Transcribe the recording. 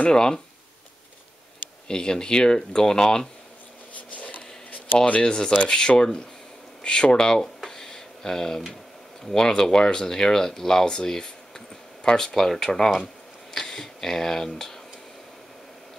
Turn it on. You can hear it going on. All it is is I've short out one of the wires in here that allows the power supply to turn on, and